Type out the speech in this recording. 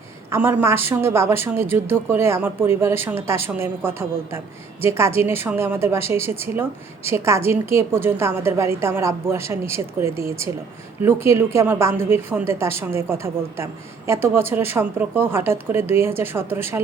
আমার মার সঙ্গে বাবার সঙ্গে যুদ্ধ করে আমার পরিবারের সঙ্গে তার সঙ্গে আমি কথা বলতাম। যে কাজিনের সঙ্গে আমাদের বাসায় এসেছিল, সে কাজিনকে পর্যন্ত আমাদের বাড়িতে আমার আব্বু আসা নিষেধ করে দিয়েছিল। লুকিয়ে লুকিয়ে আমার বান্ধবীর ফোন দিয়ে তার সঙ্গে কথা বলতাম। এত বছরের সম্পর্ক হঠাৎ করে 2017 সালে।